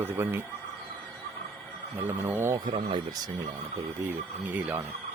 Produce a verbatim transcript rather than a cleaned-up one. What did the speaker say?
ഭംഗി, നല്ല മനോഹരമായ ദൃശ്യങ്ങളാണ്. പ്രകൃതി ഭംഗിയിലാണ്.